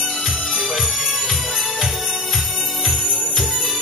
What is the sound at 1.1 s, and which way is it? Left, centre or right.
Jingle bell, centre.